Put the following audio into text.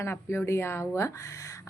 Upload ചെയ്യാവുക.